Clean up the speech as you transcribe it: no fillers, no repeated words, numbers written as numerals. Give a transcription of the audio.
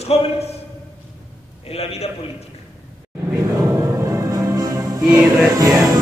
Jóvenes en la vida política. Y recién.